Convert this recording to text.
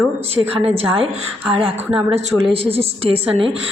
সেখানে যায়। আর এখন আমরা চলে এসেছি স্টেশনে।